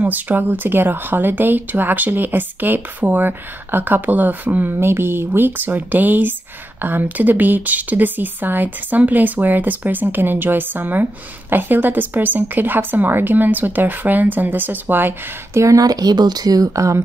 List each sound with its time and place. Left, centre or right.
0.0 s speech: right
4.7 s speech: right
15.5 s speech: right